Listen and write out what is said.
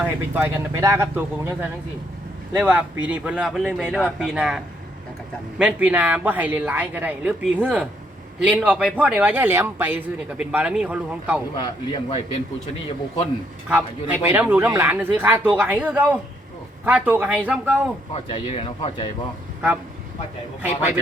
ให้ไปต่อยกันไปด่ากับตัวกูจังซั่นจังซี่เลยว่าปีนี้เพิ่นว่าเพิ่นเลยแม่เลยว่าปีหน้า จักรจันทร์ แม่นปีหน้าบ่ให้เล่นหลายก็ได้ หรือปีเฮือเล่นออกไปพ่อได้ว่ายายแหลมไปซื่อนี่ก็เป็นบารมีของลูกของเต้า หรือว่าเลี้ยงไว้เป็นปูชนียบุคคล ครับให้ไปน้ำลูกน้ำหลานซื้อค่าตัวก็ให้คือเก่าค่าตัวก็ให้ซ้ำเก่า พ่อใจเยอะเลยเนาะพ่อใจบ่ ครับ ให้ไปเป็น